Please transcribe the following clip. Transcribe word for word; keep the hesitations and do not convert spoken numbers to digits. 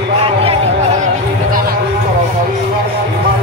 ରାତି ଟିକେ ଭଲ ଲୁଚୁ ଲୁଚା।